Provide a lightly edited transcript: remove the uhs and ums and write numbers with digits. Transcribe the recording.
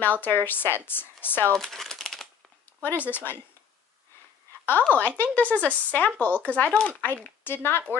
Melter scents. So what is this one? Oh, I think this is a sample because I did not order.